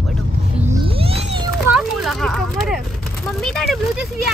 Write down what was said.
ہاں بولا، ہاں۔ ممی، تہاڈے بلو تے وی۔